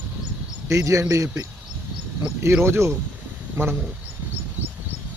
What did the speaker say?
TG and AP. ఈరోజు మనము.